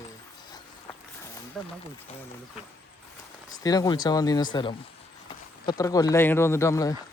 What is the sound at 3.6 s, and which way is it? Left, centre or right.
Speech, centre.